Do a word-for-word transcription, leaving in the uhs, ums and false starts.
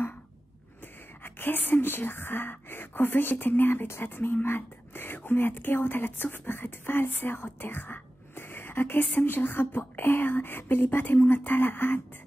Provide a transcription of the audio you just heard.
הקסם שלך כובש את עיניה בתלת מימד, ומאתגר אותה לצוף בחדווה על שערותיך. הקסם שלך בוער בליבת אמונתה לעד.